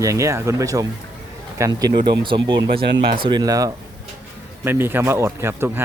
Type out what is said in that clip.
อย่างเงี้ยคุณผู้ชม การกินอุดมสมบูรณ์เพราะฉะนั้นมาสุรินทร์แล้ว ไม่มีคำว่าอดครับทุก